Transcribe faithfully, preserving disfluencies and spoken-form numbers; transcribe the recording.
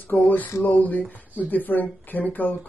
Go slowly with different chemical.